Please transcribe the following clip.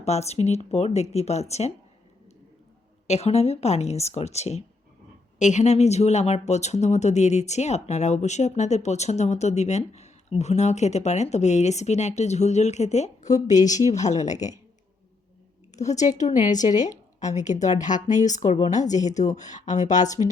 5 minute পর দেখতেই পাচ্ছেন এখন আমি পানি ইউজ করছি। এখানে আমি ঝোল আমার পছন্দ মতো দিয়ে দিচ্ছি, আপনারা অবশ্যই আপনাদের পছন্দ মতো দিবেন, ভুনাও খেতে পারেন। তবে এই রেসিপি না একটু ঝোল ঝোল খেতে খুব বেশি ভালো লাগে। তো হচ্ছে একটু নেড়ে চেড়ে আমি কিন্তু আর ঢাকনা ইউজ করব না, যেহেতু আমি 5 মিনিট।